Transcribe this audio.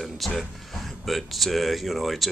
And but you know, it.